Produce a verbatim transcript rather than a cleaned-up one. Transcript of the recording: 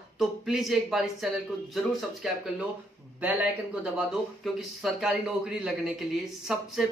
तो प्लीज एक बार इस चैनल को जरूर सब्सक्राइब कर लो, बेल आइकन को दबा दो, क्योंकि सरकारी नौकरी लगने के लिए सबसे।